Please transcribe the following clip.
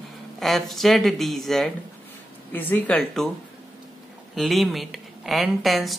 Fz dz is equal to limit n tends.